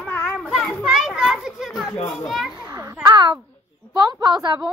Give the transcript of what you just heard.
Uma arma. Faz outro de novo. Ninguém acertou. Ah, vamos pausar, vamos.